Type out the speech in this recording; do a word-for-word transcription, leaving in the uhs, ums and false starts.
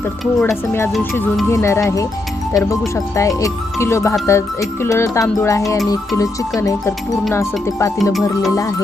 तर थोडंसं मी अजून शिजवून घेणार आहे. तर बघू शकताय, एक किलो भाता एक किलो तांदूळ आहे आणि एक किलो चिकन आहे. तर पूर्ण असं ते पातेलं भरलेलं आहे.